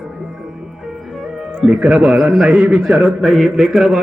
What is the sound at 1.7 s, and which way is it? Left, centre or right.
Speech, right.